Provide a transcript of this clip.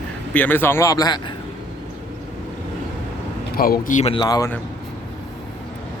เปลี่ยนไปสองรอบแล้วฮะ พอโบกี้มันร้าวนะครับ